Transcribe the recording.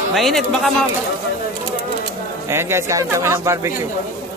Mainit, baka ma... Ayan guys, kain kami ng barbecue.